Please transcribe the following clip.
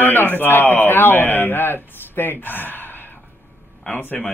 On a Oh, technicality. Man. That stinks. I don't say my